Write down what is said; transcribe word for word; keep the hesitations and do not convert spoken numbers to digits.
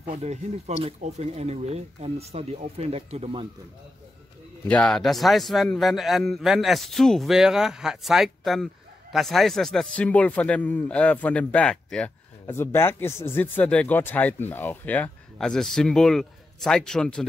For the Hindu people make offering anyway and start the offering back to the mountain. Ja, das heißt, wenn, wenn, wenn es zu wäre, zeigt dann, das heißt, das ist das Symbol von dem, äh, von dem Berg, ja. Also Berg ist Sitzer der Gottheiten auch, ja. Also das Symbol zeigt schon zu.